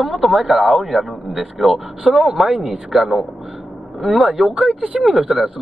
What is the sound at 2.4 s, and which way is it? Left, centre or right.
Speech, right.